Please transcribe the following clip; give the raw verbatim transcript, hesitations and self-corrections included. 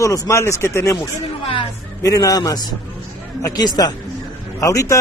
Los males que tenemos. Miren nada más. Aquí está. Ahorita.